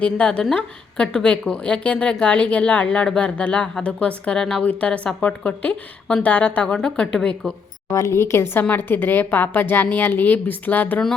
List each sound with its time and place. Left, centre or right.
0.0 s a woman's voice: centre
7.9 s a woman's voice: left